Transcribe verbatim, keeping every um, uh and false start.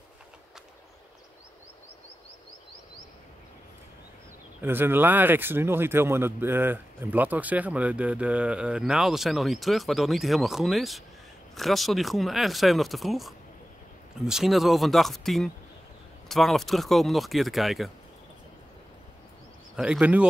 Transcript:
En dan zijn de larixen nu nog niet helemaal in het uh, in blad, ook zeggen, maar de, de, de uh, naalden zijn nog niet terug, waardoor het niet helemaal groen is. Het gras zal niet groen, eigenlijk zijn we nog te vroeg. En misschien dat we over een dag of tien, twaalf terugkomen om nog een keer te kijken. Uh, ik ben nu al.